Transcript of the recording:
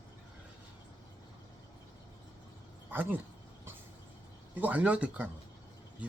아니, 이거 알려야 될 거 아니야.